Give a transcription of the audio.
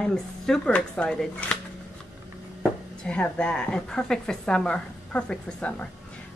I'm super excited to have that, and perfect for summer, perfect for summer.